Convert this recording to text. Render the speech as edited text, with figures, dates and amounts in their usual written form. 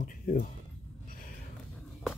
Too.